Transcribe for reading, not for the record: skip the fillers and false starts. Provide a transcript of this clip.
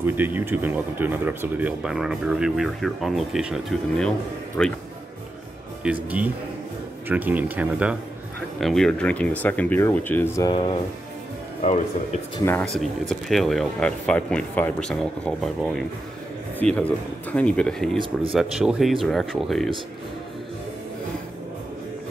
Good day, YouTube, and welcome to another episode of the Albino Rhino Beer Review. We are here on location at Tooth and Nail. Right is Guy, drinking in Canada, and we are drinking the second beer, which is, I already said it, it's Tenacity. It's a pale ale at 5.5% alcohol by volume. See, it has a tiny bit of haze, but is that chill haze or actual haze?